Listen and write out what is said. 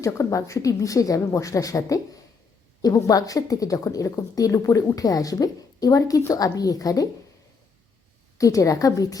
যখন মাংসটি মিশে যাবে মশলার সাথে এবং মাংসের থেকে যখন এরকম তেল উপরে উঠে আসবে, এবার কিন্তু আমি এখানে কেটে রাখা মেথি।